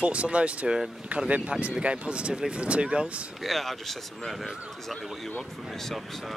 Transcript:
Thoughts on those two and kind of impacting the game positively for the two goals? Yeah, I just said to them there, they're exactly what you want from your subs.